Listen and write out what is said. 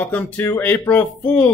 Welcome to April Fool's.